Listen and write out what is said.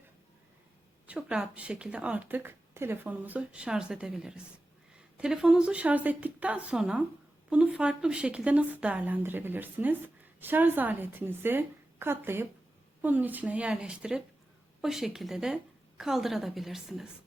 Çok rahat bir şekilde artık telefonumuzu şarj edebiliriz. Telefonunuzu şarj ettikten sonra bunu farklı bir şekilde nasıl değerlendirebilirsiniz? Şarj aletinizi katlayıp bunun içine yerleştirip o şekilde de kaldırabilirsiniz.